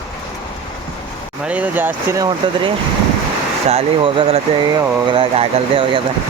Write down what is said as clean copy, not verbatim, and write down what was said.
ಮಳೆ ಇದು ಜಾಸ್ತಿನೇ ಹೊಂಟದ್ರಿ. ಶಾಲಿಗೆ ಹೋಗ್ಬೇಕಲತ್ತೀವಿ, ಹೋಗ್ಲಾಕ ಆಗಲ್ದೇ ಹೋಗ್ಯದ.